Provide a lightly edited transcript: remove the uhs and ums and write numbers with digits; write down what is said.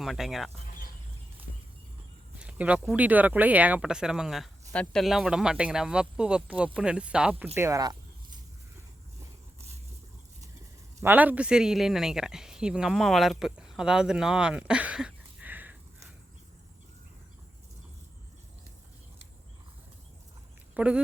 மாட்டேங்கிறா. இவளை கூட்டிகிட்டு வரக்குள்ளே ஏகப்பட்ட சிரமங்க. தட்டெல்லாம் விட மாட்டேங்கிறா. வப்பு வப்பு வப்புன்னு எடுத்து சாப்பிட்டே வரா. வளர்ப்பு சரியில்லைன்னு நினைக்கிறேன். இவங்க அம்மா வளர்ப்பு, அதாவது நான். பொடுகு.